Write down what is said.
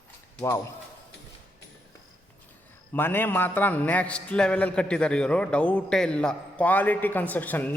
Wow, ಮನೆ ಮಾತ್ರ next ಲೆವೆಲಲ್ಲಿ ಕಟ್ಟಿದ್ದಾರೆ ಇವರು, ಡೌಟೇ ಇಲ್ಲ. Quality construction.